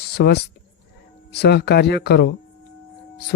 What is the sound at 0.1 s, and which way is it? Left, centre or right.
Speech, left.